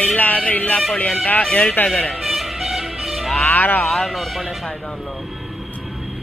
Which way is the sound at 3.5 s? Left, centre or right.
Left.